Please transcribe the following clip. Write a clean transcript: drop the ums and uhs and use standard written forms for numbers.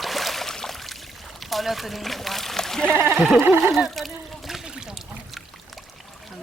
เขาเลือกตัวนึงเห็นว่า ตัวนึงไม่ไปกี่ตรง